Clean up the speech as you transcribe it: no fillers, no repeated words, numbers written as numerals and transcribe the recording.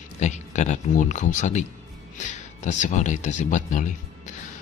Đây, cài đặt nguồn không xác định. Ta sẽ vào đây, ta sẽ bật nó lên.